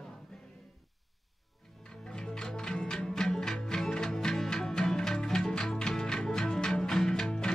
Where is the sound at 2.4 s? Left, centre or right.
Left.